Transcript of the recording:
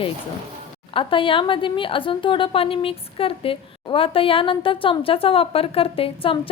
घ्यायचं. आता यामध्ये मी अजून थोडं पाणी मिक्स करते व आता यानंतर चमच्याचा वापर करते. चमचा.